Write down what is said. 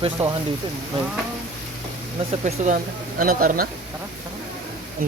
Pwestuhan dito. Nasa pwestuhan. Ano, tara na? Tara, tara.